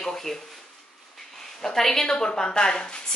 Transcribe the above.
Cogido. Lo estaréis viendo por pantalla.